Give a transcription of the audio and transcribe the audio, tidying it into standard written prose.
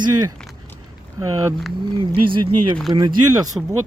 Busy дні, якби неділя, субота.